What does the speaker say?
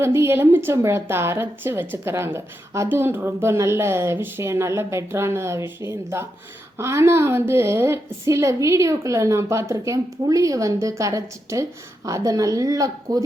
வந்து எலுமிச்சம்பழத்தை அரைச்சி வச்சுக்கிறாங்க. அதுவும் ரொம்ப நல்ல விஷயம், நல்ல பெட்டரான விஷயந்தான். ஆனால் வந்து சில வீடியோக்களை நான் பார்த்துருக்கேன், புளியை வந்து கரைச்சிட்டு அதை நல்லா கொதி.